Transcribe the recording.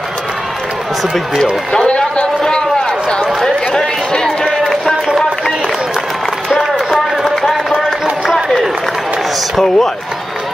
What's the big deal? Coming up on the bell lap, it's Katie Kincaid of Central Bucks East. Sarah Sanders of Penn in second. So what?